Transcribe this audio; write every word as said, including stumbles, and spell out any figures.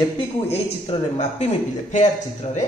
ଜେପିକୁ ଏଇ ଚିତ୍ରରେ ମାପି ମିପିଲେ, ଫେୟାର ଚିତ୍ରରେ।